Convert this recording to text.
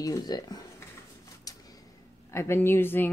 Use it. I've been using